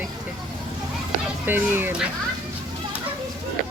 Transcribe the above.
দেখছে, পেরিয়ে গেল।